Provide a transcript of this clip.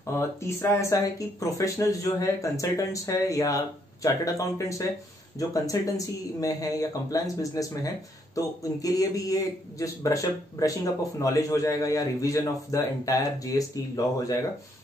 तीसरा ऐसा है कि प्रोफेशनल्स जो है, कंसल्टेंट्स है या चार्टर्ड अकाउंटेंट्स है जो कंसल्टेंसी में है या कंप्लायंस बिजनेस में है, तो उनके लिए भी ये just brushing up of knowledge हो जाएगा या revision of the entire GST law हो जाएगा।